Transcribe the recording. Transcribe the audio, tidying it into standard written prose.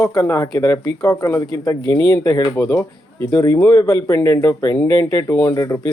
ಅನ್ನ ಹಾಕಿದ್ದಾರೆ. ಪೀಕಾಕ್ ಅನ್ನೋದಕ್ಕಿಂತ ಗಿಣಿ ಅಂತ ಹೇಳ್ಬೋದು. ಇದು ರಿಮೂವೇಬಲ್ ಪೆಂಡೆಂಟು. ಪೆಂಡೆಂಟೇ ₹200.